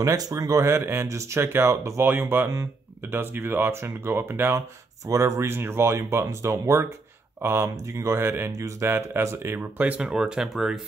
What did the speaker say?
Next, we're going to go ahead and just check out the volume button. It does give you the option to go up and down. For whatever reason your volume buttons don't work, you can go ahead and use that as a replacement or a temporary